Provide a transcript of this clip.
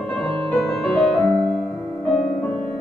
(no speech)